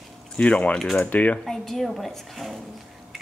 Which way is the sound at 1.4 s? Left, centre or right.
Centre.